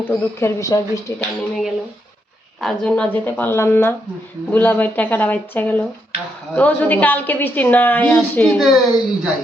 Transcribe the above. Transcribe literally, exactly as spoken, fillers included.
তো দুঃখের বিষয়, বৃষ্টিটা নেমে গেল, তার জন্য আর যেতে পারলাম না। দুলাভাইয়ের টাকাটা বাচ্চা গেল। তো যদি কালকে বৃষ্টি না আসে বৃষ্টিতে যাই।